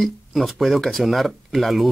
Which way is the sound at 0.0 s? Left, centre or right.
Centre.